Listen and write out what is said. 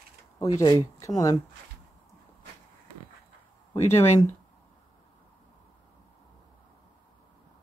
Oh, you do. Come on then. What are you doing?